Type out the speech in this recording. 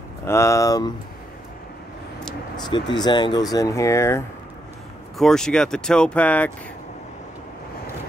Let's get these angles in here. Of course, you got the tow pack.